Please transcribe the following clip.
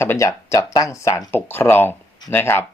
บัญญัติจัดตั้งศาลปกครองนะครับ